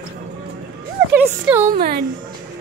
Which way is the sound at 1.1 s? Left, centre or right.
Centre.